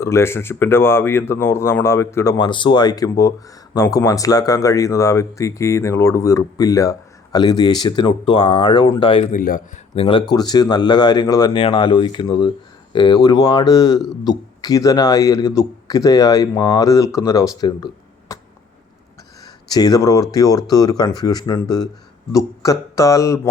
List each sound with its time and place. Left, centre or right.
0.0 s speech: centre
9.3 s speech: left; by 18.3 s centre
19.6 s speech: centre